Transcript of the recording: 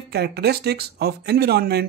Characteristics of environment.